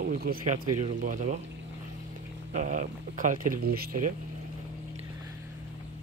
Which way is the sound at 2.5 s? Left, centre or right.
Right.